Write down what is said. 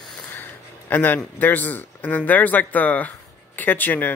And then there's like the kitchen.